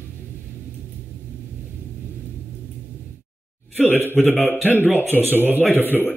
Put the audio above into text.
Fill it with about 10 drops or so of lighter fluid.